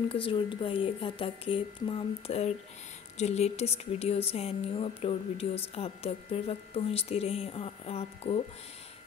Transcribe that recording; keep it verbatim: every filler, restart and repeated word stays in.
को ज़रूर दबाइएगा ताकि तमाम तर जो लेटेस्ट वीडियोस हैं, new upload videos आप तक बर वक्त पहुंचती रहें और आपको।